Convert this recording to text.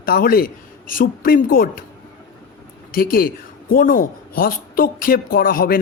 তাহলে supreme court থেকে কোনো হস্তক্ষেপ করা হবে না।